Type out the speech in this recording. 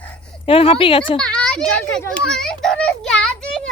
এবার হাঁপিয়ে গেছে।